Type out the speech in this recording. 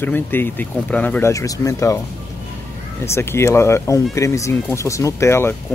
Experimentei, tem que comprar na verdade para experimentar, ó. Essa aqui ela é um cremezinho como se fosse Nutella.